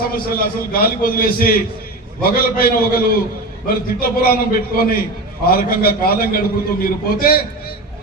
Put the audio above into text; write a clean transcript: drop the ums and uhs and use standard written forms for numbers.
సమస్యలు అసలు గాలికి వదిలేసి ఒకరిపైన ఒకరు మరి తిట్ల పురాణం పెట్టుకొని ఆ రకంగా కాలం గడుపుతూ మీరు పోతే.